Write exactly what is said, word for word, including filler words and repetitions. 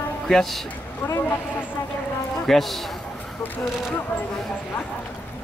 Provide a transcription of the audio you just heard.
悔しい。悔しい。